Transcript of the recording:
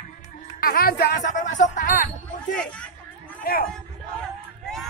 Tahan, jangan sampai masuk, tahan. Kunci. Ayo.